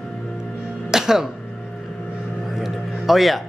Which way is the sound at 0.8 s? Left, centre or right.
Centre.